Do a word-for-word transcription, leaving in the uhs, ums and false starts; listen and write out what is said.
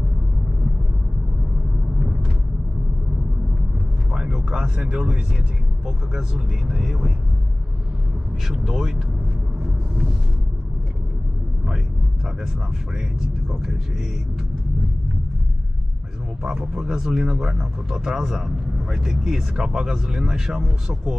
Pai, meu carro acendeu luzinha de pouca gasolina, eu, hein? Bicho doido. Aí, atravessa na frente de qualquer jeito. Mas eu não vou parar pra pôr gasolina agora não, que eu tô atrasado. Vai ter que ir, se acabar a gasolina, nós chamamos o socorro.